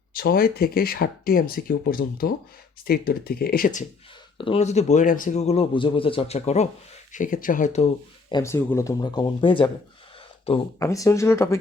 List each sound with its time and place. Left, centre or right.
0.2 s a man's voice: left
8.3 s speech: centre